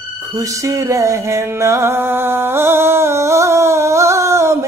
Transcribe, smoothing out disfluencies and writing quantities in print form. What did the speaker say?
खुश रहना।